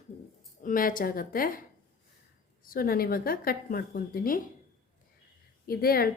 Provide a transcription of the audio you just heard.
Match ಆಗುತ್ತೆ. So ನಾನಿವಾಗ cut ಮಾಡ್ಕೊತೀನಿ. ಇದೇ.